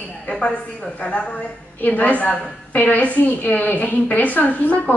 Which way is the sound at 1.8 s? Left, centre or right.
Left.